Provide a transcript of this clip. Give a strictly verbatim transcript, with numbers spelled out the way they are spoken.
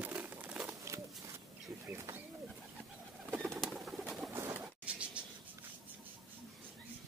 شوفوا.